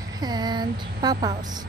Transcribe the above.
And pawpaws.